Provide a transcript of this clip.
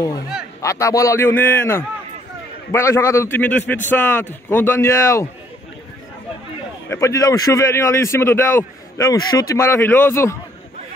Ata a bola ali o Nena. Bela jogada do time do Espírito Santo com o Daniel. Depois de dar um chuveirinho ali em cima do Del, deu um chute maravilhoso.